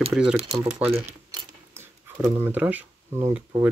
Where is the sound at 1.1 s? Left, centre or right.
Centre.